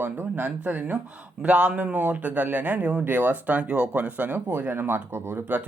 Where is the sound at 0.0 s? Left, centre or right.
Right.